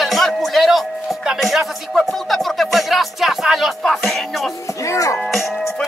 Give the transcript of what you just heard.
Del mar, culero. Dame gracias, hijo de puta, porque fue gracias a los paceños. Yeah. Fue